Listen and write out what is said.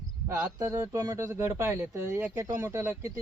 आता जर टोमॅटोचं घड पाहिले तर एका टोमॅटोला किती?